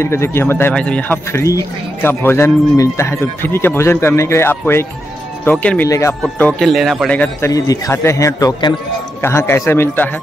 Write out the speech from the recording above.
जो कि हम बताए भाई साहब यहाँ फ्री का भोजन मिलता है। तो फ्री का भोजन करने के लिए आपको एक टोकन मिलेगा, आपको टोकन लेना पड़ेगा। तो चलिए दिखाते हैं टोकन कहाँ कैसे मिलता है।